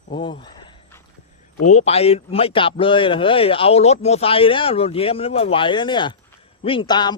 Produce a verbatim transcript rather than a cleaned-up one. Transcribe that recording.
โอ้ โอ้ไปไม่กลับเลยเหรอเฮ้ย เอารถมอไซค์เนี่ยรถเงี้ยมันไม่ไหวแล้วเนี่ย วิ่งตาม